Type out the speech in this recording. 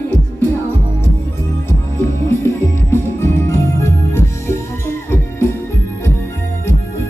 ฉันยอม ขอบคุณค่ะ